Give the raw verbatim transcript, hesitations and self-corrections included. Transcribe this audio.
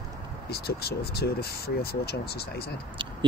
He's took sort of two of the three or four chances that he's had.